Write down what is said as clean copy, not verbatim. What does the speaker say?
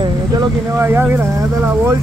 Es de los guineos allá, mira, es de la bolsa.